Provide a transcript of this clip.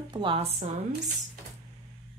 Blossoms.